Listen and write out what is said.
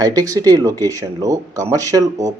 Hitech city లొకేషన్లో commercial open.